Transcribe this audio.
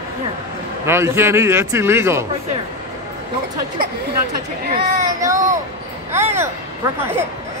Here. No, you can't eat. It's illegal. Right there. Don't touch your, you cannot touch your ears. No. I don't. Brooklyn.